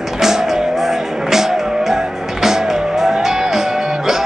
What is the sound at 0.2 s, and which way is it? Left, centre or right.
Music, centre.